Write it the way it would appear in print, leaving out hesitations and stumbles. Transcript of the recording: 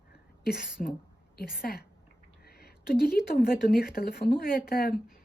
із сну. І все. Тоді літом ви до них телефонуєте.